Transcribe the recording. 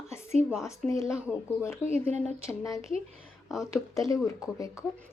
ಹಸಿ ವಾಸನೆ ಎಲ್ಲ ಹೋಗೋವರೆಗೂ ಇದನ್ನು ನಾವು ಚೆನ್ನಾಗಿ ತುಪ್ಪದಲ್ಲೇ ಹುರ್ಕೋಬೇಕು.